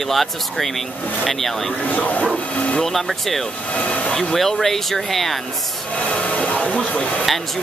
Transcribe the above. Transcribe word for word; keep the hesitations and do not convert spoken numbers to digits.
Lots of screaming and yelling. Rule number two, you will raise your hands and you